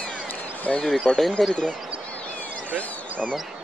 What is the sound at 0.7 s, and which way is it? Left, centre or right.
Speech, left.